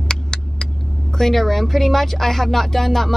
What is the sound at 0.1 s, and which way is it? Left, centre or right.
Vehicle, centre.